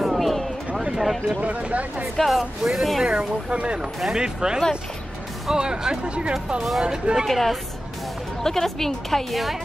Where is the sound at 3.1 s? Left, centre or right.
Right.